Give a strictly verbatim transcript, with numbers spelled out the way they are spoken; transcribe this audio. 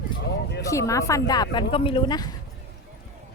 ขี่ม้าฟันดาบกันก็ไม่รู้นะ